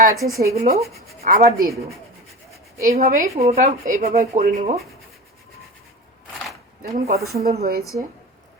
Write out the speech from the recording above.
আছে সেগুলো আবার দিয়ে দেবো। এইভাবেই পুরোটা এইভাবে করে নেব। দেখুন কত সুন্দর হয়েছে।